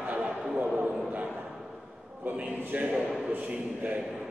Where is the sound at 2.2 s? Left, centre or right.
Right.